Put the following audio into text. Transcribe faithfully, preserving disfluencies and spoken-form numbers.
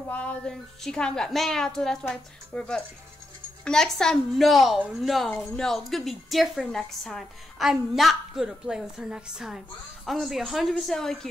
A while, then she kind of got mad, so that's why we're, but next time, no, no, no. It's gonna be different next time. I'm not gonna play with her next time. I'm gonna be a hundred percent like you.